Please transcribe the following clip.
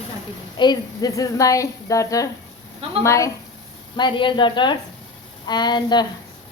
This is my daughter, my real daughters, and.